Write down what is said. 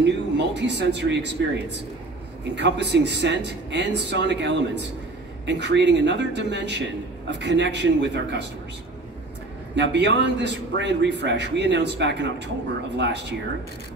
New multi-sensory experience, encompassing scent and sonic elements, and creating another dimension of connection with our customers. Now, beyond this brand refresh, we announced back in October of last year